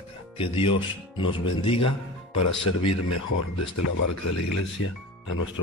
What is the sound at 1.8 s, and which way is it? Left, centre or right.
Speech, left.